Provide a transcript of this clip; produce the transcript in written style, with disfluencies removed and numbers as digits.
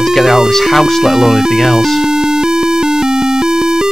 To get out of this house, let alone anything else.